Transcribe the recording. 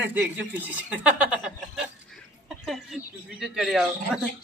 देख जो पीछे, पीछे चढ़े आओ।